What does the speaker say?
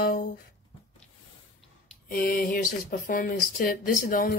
And here's his performance tip. This is the only